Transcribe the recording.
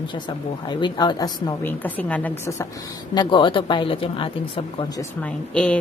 Siya sa buhay without us knowing kasi nga nag-autopilot yung ating subconscious mind.